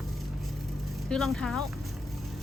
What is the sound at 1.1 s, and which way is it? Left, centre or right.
Speech, centre.